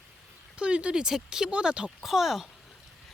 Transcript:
풀들이 제 키보다 더 커요.